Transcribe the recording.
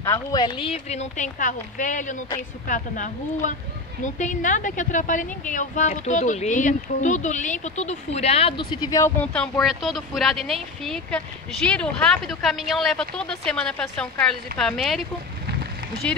A rua é livre, não tem carro velho, não tem sucata na rua, não tem nada que atrapalhe ninguém. Eu varro todo dia, tudo limpo, tudo furado. Se tiver algum tambor é todo furado e nem fica. Giro rápido, o caminhão leva toda semana para São Carlos e para Américo. Giro.